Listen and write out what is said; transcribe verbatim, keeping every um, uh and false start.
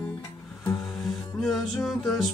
Μοιάζουν τα.